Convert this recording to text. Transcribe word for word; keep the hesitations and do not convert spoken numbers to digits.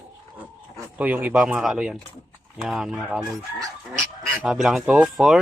Ito yung iba mga kaaloy yan. Yan mga kaaloy. Ah, bilang ito, four.